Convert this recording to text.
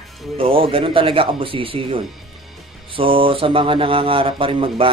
Oo, ganun talaga kabusisi yun. So, sa mga nangangarap pa rin magbago.